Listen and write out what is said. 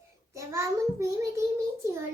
Devamını bilmediğim için.